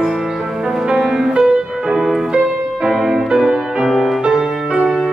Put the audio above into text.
(no speech)